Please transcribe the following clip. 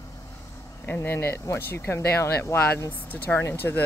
And then it, once you come down, it widens to turn into the